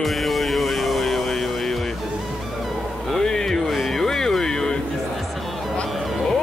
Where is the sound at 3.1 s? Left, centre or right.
Centre.